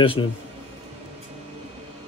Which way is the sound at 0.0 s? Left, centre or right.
Centre.